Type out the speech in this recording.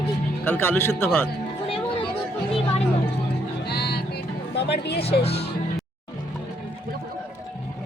কালকে আলু সেদ্ধ ভাত। মামার বিয়ে শেষ।